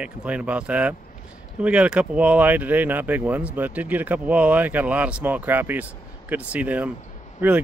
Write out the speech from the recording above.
Can't complain about that. And we got a couple walleye today, not big ones, but did get a couple walleye. Got a lot of small crappies. Good to see them. Really